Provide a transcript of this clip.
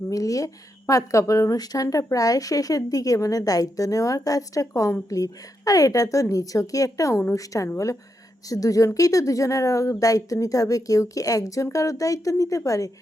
মিলিয়ে ভাত কাপড় অনুষ্ঠানটা প্রায় শেষের দিকে, মানে দায়িত্ব নেওয়ার কাজটা কমপ্লিট। আর এটা তো নিছকই একটা অনুষ্ঠান বলো, দুজনকেই তো দুজনের দায়িত্ব নিতে হবে, কেউ কি একজন কারোর দায়িত্ব নিতে পারে?